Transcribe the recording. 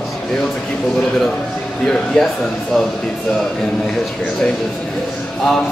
Be able to keep a little bit of the essence of the pizza and the history of it. Changes.